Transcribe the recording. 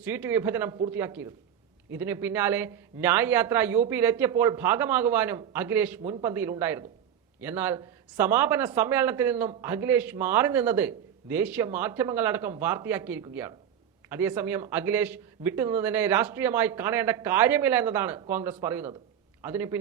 Seat വിഭജനം പൂർത്തിയാക്കിയിരുന്നു. ഇതിനു പിന്നാലെ ന്യായ് യാത്ര UP-യിലെത്തിയപ്പോൾ ഭാഗമാകുവാനും അഖിലേഷ് മുൻപന്തിയിലുണ്ടായിരുന്നു. എന്നാൽ സമാപന സമ്മേളനത്തിൽ നിന്നും അഖിലേഷ് മാറി നിന്നത് ദേശീയ മാധ്യമങ്ങളടക്കം വാർത്തയാക്കിയിരിക്കുകയാണ്. അതേസമയം അഖിലേഷ് വിട്ടുനിന്നതിനെ രാഷ്ട്രീയമായി കാണേണ്ട കാര്യമില്ല എന്നതാണ് കോൺഗ്രസ് പറയുന്നത്. അതിനു